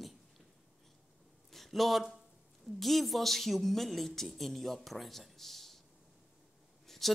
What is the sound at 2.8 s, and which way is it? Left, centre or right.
Speech, centre.